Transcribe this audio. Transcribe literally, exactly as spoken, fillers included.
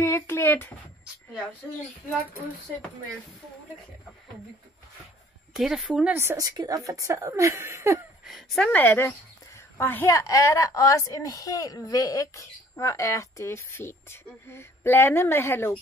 Hyggeligt. Jeg har også en flot udsigt med fugleklæder på vinduet. Det er da fuglene, der sidder og skider op for taget med. Sådan er det. Og her er der også en hel væg. Hvor er det fint. Mm-hmm. Blandet med Hello.